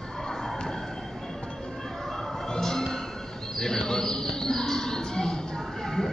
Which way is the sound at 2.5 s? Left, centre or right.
Centre.